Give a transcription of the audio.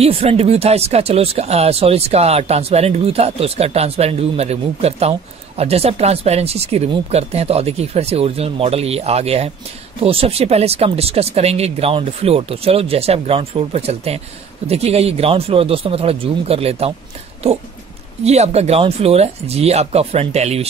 ये front view था इसका। चलो इसका सॉरी इसका ट्रांसपेरेंट व्यू था, तो इसका ट्रांसपेरेंट व्यू मैं रिमूव करता हूँ। और जैसे आप ट्रांसपेरेंसी इसकी रिमूव करते हैं तो देखिए फिर से ओरिजिनल मॉडल ये आ गया है। तो सबसे पहले इसका हम डिस्कस करेंगे ग्राउंड फ्लोर। तो चलो जैसे आप ग्राउंड फ्लोर पर चलते हैं तो देखिएगा ये ग्राउंड फ्लोर दोस्तों मैं थोड़ा जूम कर लेता हूँ। तो ये आपका ग्राउंड फ्लोर है, ये आपका फ्रंट एलिवेशन।